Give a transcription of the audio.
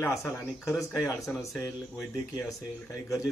असाल आणि खरंच काही अडचण असेल, वैद्यकीय असेल, काही गरजे.